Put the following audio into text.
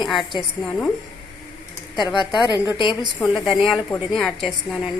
Add చేస్తున్నాను. తర్వాత 2 table స్పూన్ల ధనియాల పొడిని యాడ్ చేస్తున్నానండి.